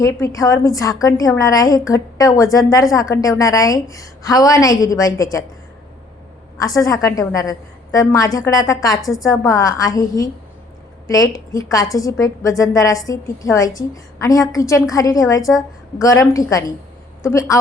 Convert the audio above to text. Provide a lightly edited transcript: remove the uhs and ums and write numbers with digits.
हे पिठावर मी झाकण ठेवणार आहे, घट्ट वजनदार झाकण ठेवणार आहे, हवा नाही गेली पाहिजे त्याच्यात, असं झाकण ठेवणार आहे. तर माझ्याकडे आता काचेचं आहे ही प्लेट, ही काचेची प्लेट वजनदार असते, ती ठेवायची आणि ह्या किचन खाली ठेवायचं गरम ठिकाणी. तुम्ही.